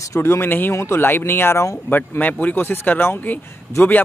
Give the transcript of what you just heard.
Studio में नहीं हूँ तो लाइव नहीं आ रहा हूँ, बट मैं पूरी कोशिश कर रहा हूँ कि जो भी।